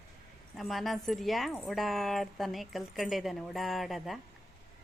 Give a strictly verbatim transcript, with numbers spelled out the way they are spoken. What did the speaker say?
ನಮ್ಮ ಅನಸೂರ್ಯ ಓಡಾಡ್ತಾನೆ, ಕಲ್ತ್ಕೊಂಡಿದ್ದಾನೆ ಓಡಾಡೋದ.